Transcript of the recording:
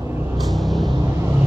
(no speech)